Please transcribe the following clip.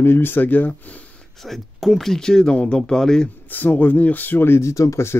Melu Saga, ça va être compliqué d'en parler sans revenir sur les 10 tomes précédents.